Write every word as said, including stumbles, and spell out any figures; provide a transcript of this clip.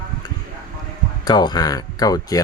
เก้าห้าเก้าเจ็ด